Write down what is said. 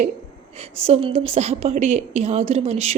സ്വന്തം സഹപാഠിയെ യാതൊരു മനുഷ്യനും.